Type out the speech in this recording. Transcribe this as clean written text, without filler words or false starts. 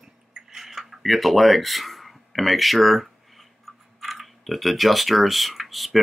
I get the legs and make sure that the adjusters spin.